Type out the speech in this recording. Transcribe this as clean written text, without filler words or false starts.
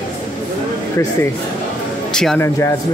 Christy, Tiana and Jasmine.